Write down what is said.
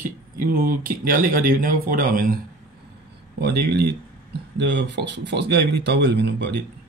You kick their leg, they never fall down, man. Wow, they really, the Fox guy really towel, man, about it.